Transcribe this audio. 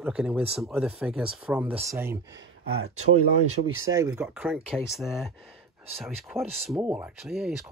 Looking in with some other figures from the same toy line, shall we say. We've got Krankcase there. So he's quite a small, actually. Yeah, he's